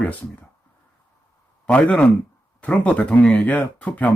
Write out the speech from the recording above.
했습니다. 바이든은 트럼프 대통령에게 투표한